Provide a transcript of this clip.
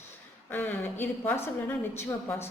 இது பாசிபிள்னா நிச்சயமாக பாசிபிள்.